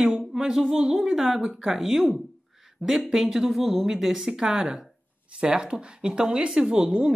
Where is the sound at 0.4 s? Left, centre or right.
Centre.